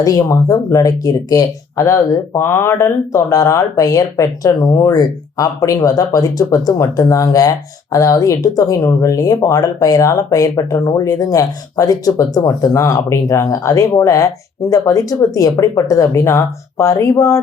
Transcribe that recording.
அதிகமாக உள்ளடக்கியிருக்கு. அதாவது பாடல் தொடரால் பெயர் பெற்ற நூல் அப்படின்னு பார்த்தா பதிற்றுப்பத்து மட்டும்தாங்க. அதாவது எட்டுத்தொகை நூல்கள்லேயே பாடல் பெயரால் பெயர் பெற்ற நூல் எதுங்க? பதிற்றுப்பத்து மட்டும்தான் அப்படின்றாங்க. அதே போல் இந்த பதிற்றுப்பத்து எப்படிப்பட்டது அப்படின்னா பரிபாடல்.